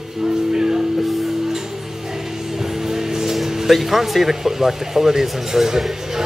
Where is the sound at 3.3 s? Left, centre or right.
Centre.